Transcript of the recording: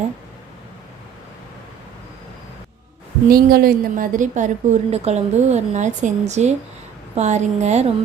நீங்களும் இந்த மாதிரி பருப்பு உருண்டை குழம்பு ஒரு நாள் செஞ்சு பாருங்கள். ரொம்ப.